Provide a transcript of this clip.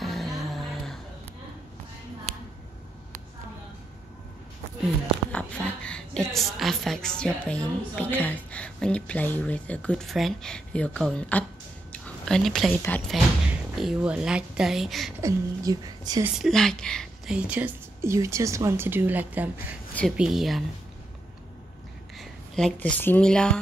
Affect, it affects your brain because when you play with a good friend, you're going up. When you play bad friend, you are like they, and you just like they just you just want to do like them to be like the similar.